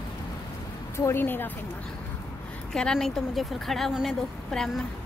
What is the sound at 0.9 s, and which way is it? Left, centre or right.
Speech, left.